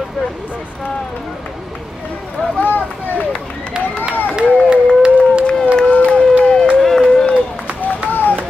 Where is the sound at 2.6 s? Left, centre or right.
Left.